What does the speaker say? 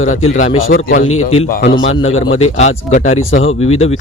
शहरातील रामेश्वर कॉलनी येथील हनुमान नगरमध्ये आज गटारीसह विविध.